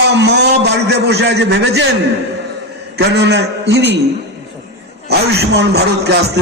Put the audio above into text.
মা বাড়িতে বসে আছে ভেবেছেন? কেননা ইনি আয়ুষ্মান ভারতকে আসতে।